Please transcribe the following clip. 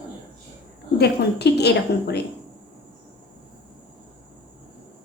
দেখুন ঠিক এরকম করে।